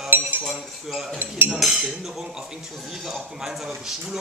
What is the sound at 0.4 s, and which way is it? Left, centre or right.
Cutlery, centre.